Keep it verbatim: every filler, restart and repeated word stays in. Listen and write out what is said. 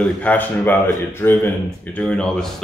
Really passionate about it, you're driven, you're doing all this stuff.